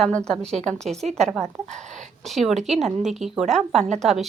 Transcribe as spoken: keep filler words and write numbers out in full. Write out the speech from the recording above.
అభిషేకం చేసి తర్వాత శివుడికి, నందికి కూడా పండ్లతో అభిషేకం.